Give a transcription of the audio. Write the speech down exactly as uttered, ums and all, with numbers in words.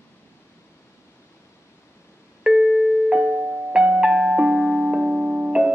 (no speech)